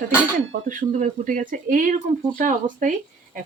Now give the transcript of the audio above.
দেখেছেন কত সুন্দরভাবে ফুটে গেছে। এইরকম ফোটা অবস্থায়।